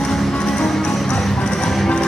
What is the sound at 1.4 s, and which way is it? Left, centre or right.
Music, centre.